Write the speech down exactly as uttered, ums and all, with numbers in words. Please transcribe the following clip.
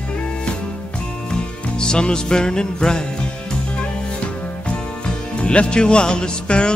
The sun was burning bright. You left your wildest sparrow.